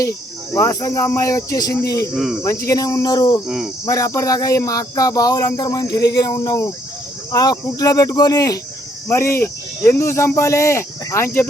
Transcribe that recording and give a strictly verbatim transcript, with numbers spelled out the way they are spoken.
వాస్తవంగా అమ్మాయి వచ్చేసింది, మంచిగానే ఉన్నారు. మరి అప్పటిదాకా ఈ మా అక్క బావలు అందరూ మేము తిరిగినే ఉన్నాము. ఆ కుట్ర పెట్టుకొని మరి ఎందుకు చంపాలి అని చెప్పి.